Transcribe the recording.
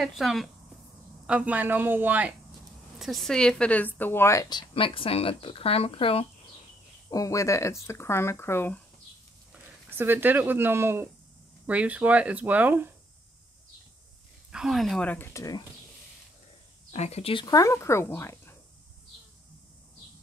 Add some of my normal white to see if it is the white mixing with the Chromacryl or whether it's the Chromacryl. Because if it did it with normal Reeves white as well, oh, I know what I could do. I could use Chromacryl white.